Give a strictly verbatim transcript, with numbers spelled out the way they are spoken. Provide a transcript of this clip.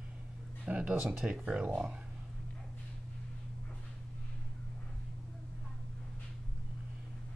And it doesn't take very long.